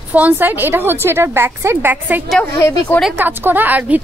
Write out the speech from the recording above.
Front side, এটা হচ্ছে এটার back side. Back সাইডটাও heavy করে কাজ করা, আর ভিতর।